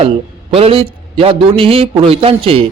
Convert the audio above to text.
परळीत या दोन्हीही पुरोहितांचे.